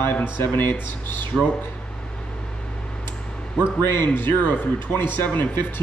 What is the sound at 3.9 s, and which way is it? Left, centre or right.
Speech, left.